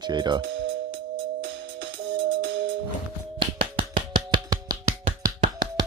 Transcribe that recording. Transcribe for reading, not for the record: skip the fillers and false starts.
Jada.